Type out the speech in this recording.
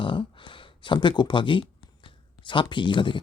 3팩 곱하기 4P2가 되겠죠.